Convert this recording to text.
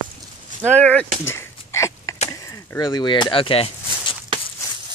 Really weird. Okay.